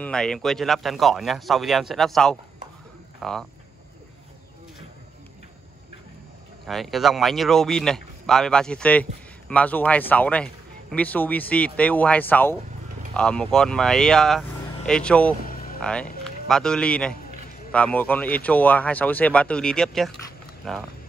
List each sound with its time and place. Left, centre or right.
0.0 s speech: centre
6.6 s speech: centre
15.4 s music: left
15.8 s speech: centre